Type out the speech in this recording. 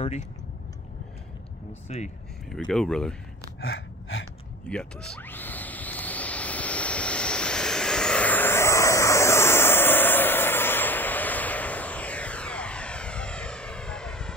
30. We'll see. Here we go, brother. You got this.